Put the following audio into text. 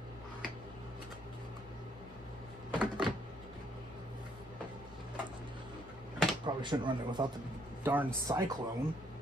Probably shouldn't run it without the darn cyclone.